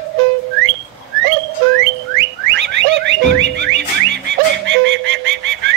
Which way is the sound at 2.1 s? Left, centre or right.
Right.